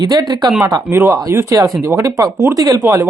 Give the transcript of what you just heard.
ఇదే ట్రిక్ అన్నమాట మీరు యూజ్ చేయాల్సింది. ఒకటి పూర్తిగా వెళ్ళిపోవాలి.